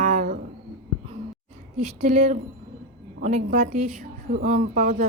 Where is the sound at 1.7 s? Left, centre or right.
Right.